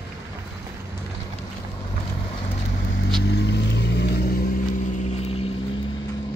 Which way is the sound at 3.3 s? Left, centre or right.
Left.